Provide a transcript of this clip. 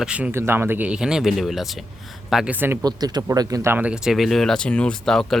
Collection কিন্তু আমাদেরকে এখানে অ্যাভেলেবেল আছে। পাকিস্তানি প্রত্যেকটা প্রোডাক্ট কিন্তু আমাদের কাছে অ্যাভেলেবেল আছে। নূর তাওয়াক্কাল।